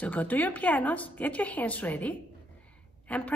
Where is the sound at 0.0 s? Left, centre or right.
Centre.